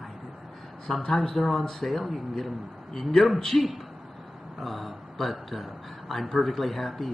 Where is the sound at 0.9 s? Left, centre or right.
Centre.